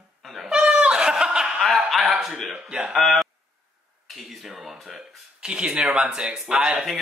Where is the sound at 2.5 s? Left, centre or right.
Centre.